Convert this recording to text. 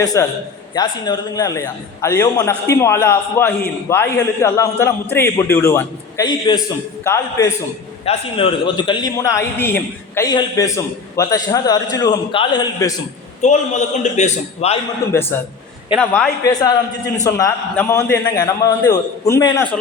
பேசாது. யாசின் வருதுங்களா இல்லையா? அல் யௌம நஹ்திமு அலா அஃப்வாஹிஹிம், வாய்களுக்கு அல்லாஹ் தஆலா முத்திரையை போட்டு விடுவான். கை பேசும், கால் பேசும். யாசின்ல வருது. ஒத்து கல்லிமுனா ஐதீஹிம், கைகள் பேசும். வதஷ்ஹது அர்ஜுலுஹும், கால்கள் பேசும். தோல் முதற்கொண்டு பேசும், வாய் மட்டும் பேசாது. ஏன்னா வாய் பேச ஆரம்பிச்சிச்சுன்னு சொன்னால் நம்ம வந்து என்னங்க, நம்ம வந்து உண்மையெல்லாம் சொல்ல.